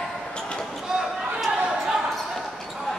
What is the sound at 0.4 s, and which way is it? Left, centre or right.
Basketball bounce, centre.